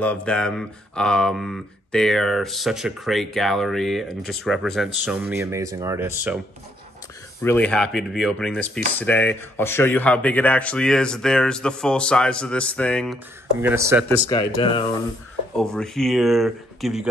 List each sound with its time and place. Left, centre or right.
0.0 s speech: centre
7.4 s speech: centre
14.2 s speech: centre
15.5 s speech: centre